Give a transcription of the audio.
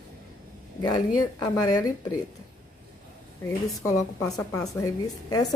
Galinha amarela e preta. Aí eles colocam o passo a passo na revista. Essa